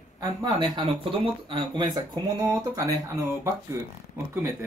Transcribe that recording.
まあね、子供、ごめんなさい、小物とかね、バッグも含めて。